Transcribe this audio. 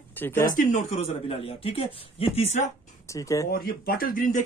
ठीक है। Skin note करो जरा बिलाल यार, ठीक है। ये तीसरा, ठीक है। और ये बॉटल ग्रीन।